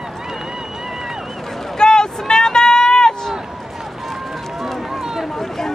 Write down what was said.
Go, Sammamish!